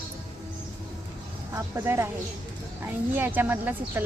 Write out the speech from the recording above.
हा पदर आहे आणि ही याच्यामधलाच.